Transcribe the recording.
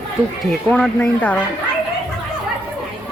તું ઠેકોણ જ નહીં તારો.